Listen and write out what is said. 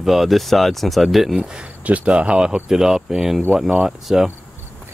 This side since I didn't, just how I hooked it up and whatnot. So.